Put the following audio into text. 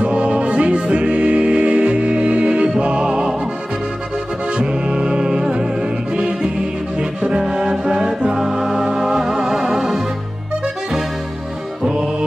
Skozi stribo, črni dimnik trepeta.